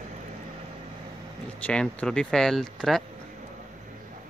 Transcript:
Il centro di Feltre.